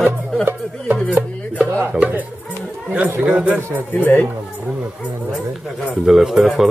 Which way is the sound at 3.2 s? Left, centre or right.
Centre.